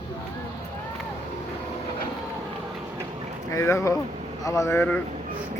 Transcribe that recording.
এই দেখো আমাদের।